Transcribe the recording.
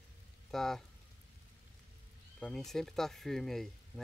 Tá, pra mim sempre tá firme aí, né?